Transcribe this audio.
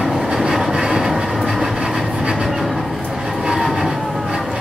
(no speech)